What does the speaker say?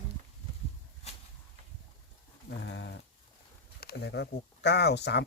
อะไรก็กู 93